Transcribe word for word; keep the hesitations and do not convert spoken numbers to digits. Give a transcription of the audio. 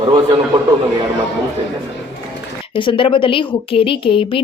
ಭರವಸೆಯನ್ನು ಕೊಟ್ಟು ನಾನು ಎರಡು ಮಾತು ಮುಗಿಸ್ತೇನೆ. ಈ ಸಂದರ್ಭದಲ್ಲಿ ಹುಕ್ಕೇರಿ ಕೆಇಬಿ.